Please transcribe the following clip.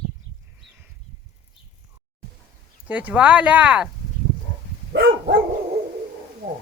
Тетя Валя!